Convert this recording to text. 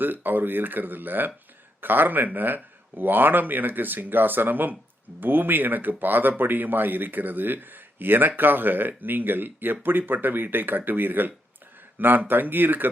அவர் இருக்கிறது இல்ல. காரணம் என்ன? வானம் எனக்கு சிங்காசனமும் பூமி எனக்கு பாதப்படியுமாய் இருக்கிறது. எனக்காக நீங்கள் எப்படிப்பட்ட வீட்டை கட்டுவீர்கள்? நான் தங்கியிருக்க.